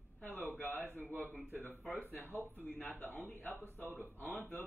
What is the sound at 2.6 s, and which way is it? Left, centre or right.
A woman's voice, left.